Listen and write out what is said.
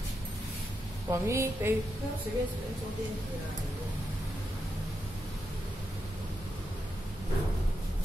妈咪，不要随便随便坐电梯啊！